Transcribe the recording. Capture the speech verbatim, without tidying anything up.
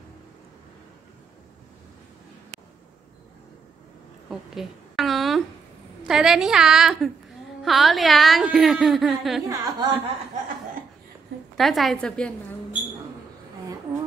Oke。哦，太太你好，好凉。你好。他在这边吗？哎呀。